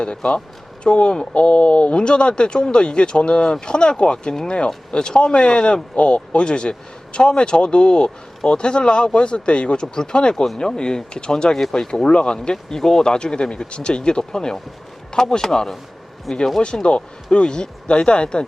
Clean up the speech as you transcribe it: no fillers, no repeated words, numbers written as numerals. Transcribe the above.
될까? 조금 운전할 때 조금 더 이게 저는 편할 것 같긴 해요. 처음에는 이제 처음에 저도 테슬라 하고 했을 때 이거 좀 불편했거든요. 이렇게 전자기파 이렇게 올라가는 게, 이거 나중에 되면 이거 진짜 이게 더 편해요. 타보시면 알아요. 이게 훨씬 더. 그리고 나 일단.